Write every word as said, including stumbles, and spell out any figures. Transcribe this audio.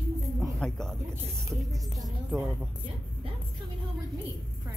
Oh my God, look at this. Look at this. Adorable. Yep, that's coming home with me.